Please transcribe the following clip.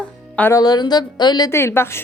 Aralarında öyle değil. Bak.